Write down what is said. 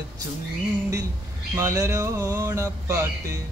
ചുണ്ടിൽ മലരോണപ്പാട്ട്.